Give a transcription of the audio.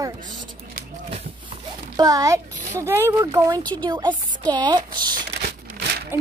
First. But today we're going to do a sketch.